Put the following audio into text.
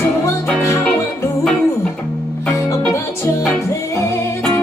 You're wondering how I knew about your plans.